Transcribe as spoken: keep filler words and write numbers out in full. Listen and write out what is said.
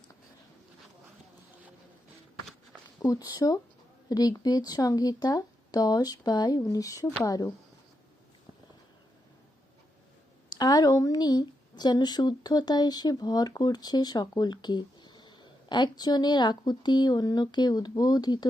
উৎস ঋগ্বেদ সংহিতা দশ বাই উনিশশো বারো। আর অমনি যেন শুদ্ধতা এসে ভর করছে সকলকে। একজনের আকুতি অন্যকে উদ্বোধিত।